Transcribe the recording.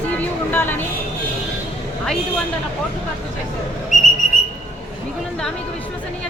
Sea view ఉండాలని 500 కోట్లు ఖర్చు చేశారు. మిగులుందా మీకు విశ్వసనీయ?